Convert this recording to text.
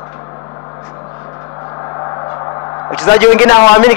Wachezaji wengine hawaamini.